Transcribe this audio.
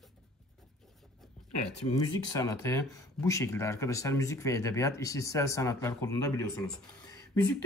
Evet, müzik sanatı bu şekilde arkadaşlar. Müzik ve edebiyat işitsel sanatlar kolunda biliyorsunuz. Müzikte